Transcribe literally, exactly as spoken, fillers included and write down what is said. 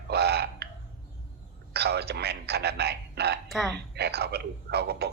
ว่าเขาจะแม่นขนาดไหนนะ ค่ะ แต่เขาก็เขาก็บอก